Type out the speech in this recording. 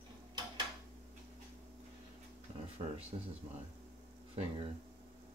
Alright, first, this is my finger.